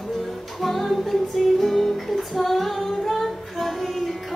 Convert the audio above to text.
เมื่อความเป็นจริงคือเธอรักใคร